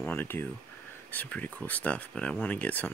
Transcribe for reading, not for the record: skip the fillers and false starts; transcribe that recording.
Want to do some pretty cool stuff, but I want to get something.